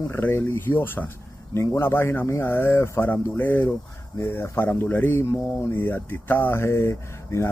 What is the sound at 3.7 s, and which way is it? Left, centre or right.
Speech, left.